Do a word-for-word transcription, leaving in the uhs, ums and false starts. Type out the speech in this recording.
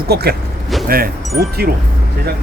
두껍게, 네, 오티로 제작.